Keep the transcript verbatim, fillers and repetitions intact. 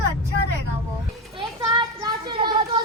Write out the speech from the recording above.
अच्छा रहेगा वो। एक साथ राष्ट्रीय ध्वज को।